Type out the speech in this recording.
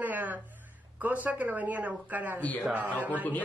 Una cosa que lo venían a buscar a la Y era oportunidad.